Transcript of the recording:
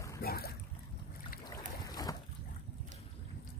Bak.